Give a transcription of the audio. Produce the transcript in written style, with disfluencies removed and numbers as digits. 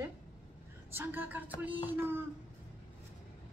C'è anche la cartolina.